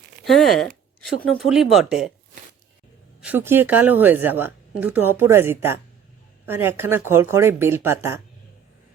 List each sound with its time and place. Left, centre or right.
0.3 s speech: centre
3.2 s speech: centre